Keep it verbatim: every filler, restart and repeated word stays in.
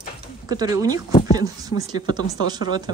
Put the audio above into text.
Который у них куплен, в смысле, потом стал шротом.